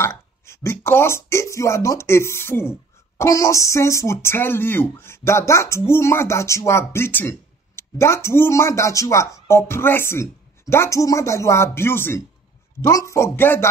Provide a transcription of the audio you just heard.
Because if you are not a fool, common sense will tell you that that woman that you are beating, that woman that you are oppressing, that woman that you are abusing, don't forget that.